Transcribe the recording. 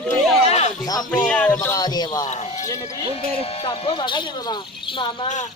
Shambho Mahadeva. என்னது சம்போ மகாதேவா? மாமா.